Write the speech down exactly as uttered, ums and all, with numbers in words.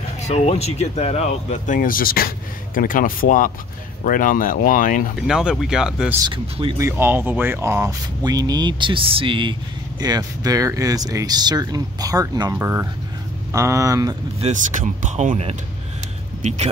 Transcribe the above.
So once you get that out, that thing is just gonna kind of flop right on that line. Now that we got this completely all the way off, we need to see if there is a certain part number on this component, because